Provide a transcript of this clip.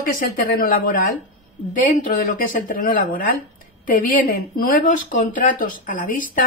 Que es el terreno laboral, dentro de lo que es el terreno laboral, te vienen nuevos contratos a la vista.